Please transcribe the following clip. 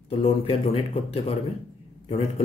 তো lone pair donate করতে পারবে, ডোনেট করলে।